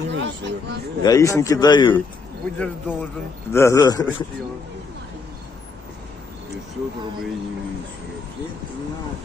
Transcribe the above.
Гаишники дают. Будешь должен. Да. 500 рублей не меньше.